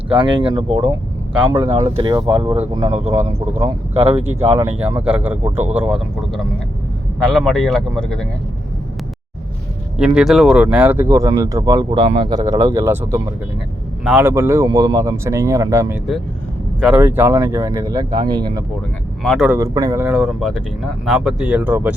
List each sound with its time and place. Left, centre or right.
0.1 s speech: right
3.9 s speech: centre
10.0 s speech: centre
19.2 s speech: centre
19.5 s speech: centre